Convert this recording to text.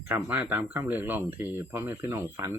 ครับ มาตามคำเรียกร้องที่พ่อแม่พี่น้องฝัน